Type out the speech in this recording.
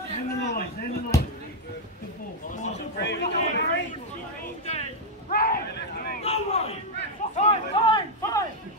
In the line, in the line. Good ball. Time, time, time!